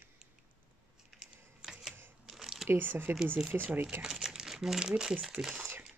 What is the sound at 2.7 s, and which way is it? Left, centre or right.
Speech, right.